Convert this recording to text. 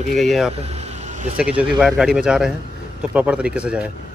की गई है यहाँ पे, जिससे कि जो भी वायर गाड़ी में जा रहे हैं तो प्रॉपर तरीके से जाएँ।